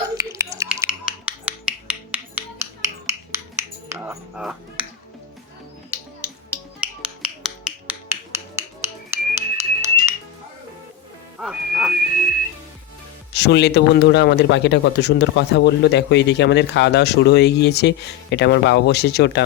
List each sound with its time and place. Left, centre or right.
0.2 s finger snapping: centre
6.7 s music: centre
11.3 s music: centre
13.3 s a man's voice: left